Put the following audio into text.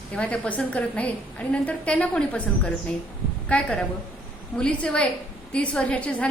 तेव्हा त्या पसंत करत नाहीत आणि नंतर त्यांना कोणी पसंत करत नाही. काय करावं? मुलीचे वय 30 वर्षाचे झाले.